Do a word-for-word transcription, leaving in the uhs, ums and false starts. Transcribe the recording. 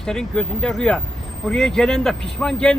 Gözünde rüya. Buraya gelen de pişman gelmiyor.